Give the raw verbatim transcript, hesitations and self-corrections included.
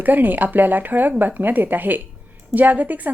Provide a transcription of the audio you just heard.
कुलकर्णी आपल्याला ठळक बातम्या देत आहे. जागतिक.